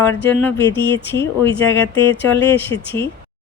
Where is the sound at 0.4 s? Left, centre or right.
Centre.